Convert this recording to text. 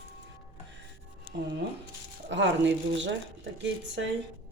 О, гарний дуже такий цей.